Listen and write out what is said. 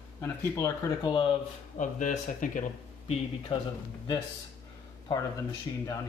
And if people are critical of this, I think it'll be because of this part of the machine down